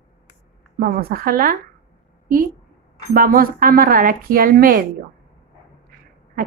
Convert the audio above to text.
Vamos a jalar y vamos a amarrar aquí al medio.